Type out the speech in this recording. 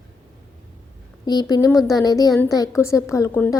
ఈ పిండి ముద్ద అనేది ఎంత ఎక్కువసేపు కలుపుకుంటే.